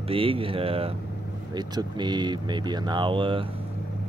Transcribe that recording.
Big. It took me maybe an hour.